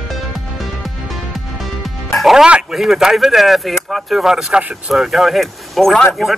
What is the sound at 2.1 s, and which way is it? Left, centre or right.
Music, centre.